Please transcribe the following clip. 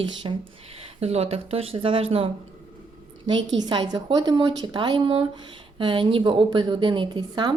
Більше злотих. Тож, залежно на який сайт заходимо, читаємо, ніби опис один і той самий.